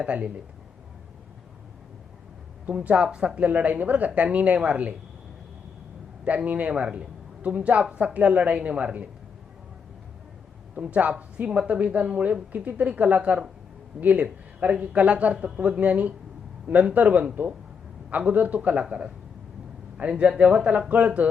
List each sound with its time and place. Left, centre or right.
0.0 s a woman's voice: right
2.8 s a woman's voice: right
6.2 s a woman's voice: right
10.8 s a woman's voice: right